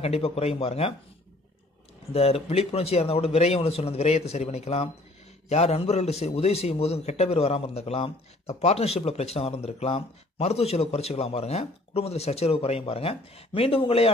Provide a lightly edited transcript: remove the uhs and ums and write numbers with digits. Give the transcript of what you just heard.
கண்டிப்பாக குறையும் பாருங்கள். இந்த விழிப்புணர்ச்சியாக இருந்தால் கூட விரயம் சொன்ன அந்த விரயத்தை சரி பண்ணிக்கலாம். யார் நண்பர்கள் உதவி செய்யும் போதும் கெட்ட பேர் வராமல் இருந்துக்கலாம். இந்த பார்ட்னர்ஷிப்பில் பிரச்சனை இருந்திருக்கலாம். மருத்துவ செலவு குறைச்சிக்கலாம் பாருங்கள். குடும்பத்தில் சச்சரவு குறையும் பாருங்கள். மீண்டும் உங்களை.